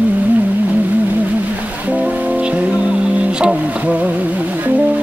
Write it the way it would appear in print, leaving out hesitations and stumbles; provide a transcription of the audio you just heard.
Change gonna come.